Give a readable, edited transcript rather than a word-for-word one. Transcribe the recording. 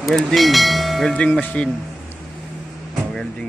Welding machine. Oh, welding.